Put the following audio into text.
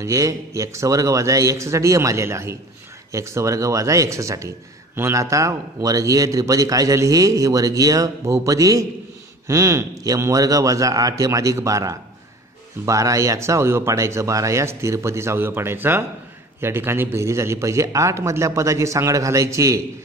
म्हणजे एक्स वर्ग वजा एक्ससाठी एम आलेला आहे, एक्स वर्ग वजा एक्ससाठी. म्हणून आता वर्गीय त्रिपदी काय झाली? ही वर्गीय बहुपदी एम वर्ग वजा 8 एम अधिक 12, 12 याचा अवयव पाडायचं, 12 या स्थिरपदीचा अवयव पाडायचा. या ठिकाणी बेरीज झाली पाहिजे. 8 मधल्या पदाची सांगड घालायची.